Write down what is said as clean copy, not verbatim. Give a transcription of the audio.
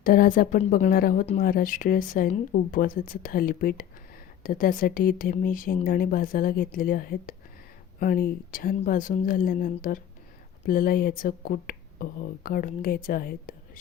तर आज आपण बघणार आहोत महाराष्ट्रीय साईन उपवासाचं थालीपीठ. तर त्यासाठी इथे मी शेंगदाणे भाजायला घेतलेले आहेत आणि छान भाजून झाल्यानंतर आपल्याला याचं कूट काढून घ्यायचं आहे. तर.